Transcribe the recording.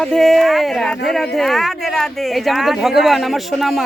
Radhe Radhe Radhe Radhe Radhe. এই যে আমাদের ভগবান, আমার সোনামা।